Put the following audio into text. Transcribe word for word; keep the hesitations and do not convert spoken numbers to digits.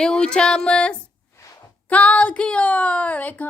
Uçağımız kalkıyor. Ve